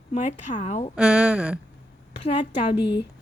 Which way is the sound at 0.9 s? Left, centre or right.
Centre.